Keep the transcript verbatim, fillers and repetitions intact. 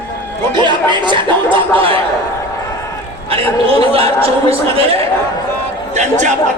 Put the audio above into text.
मोठी अपेक्षा घेऊन चालतोय आणि दोन हजार चोवीस मध्ये त्यांच्या.